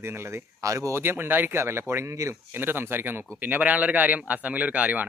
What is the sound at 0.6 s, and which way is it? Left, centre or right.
Speech, right.